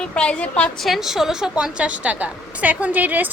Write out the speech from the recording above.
প্রাইসে পাচ্ছেন 1650 টাকা। এখন যে ড্রেস।